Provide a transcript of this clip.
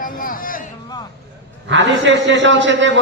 হাদিসের শেষ অংশে।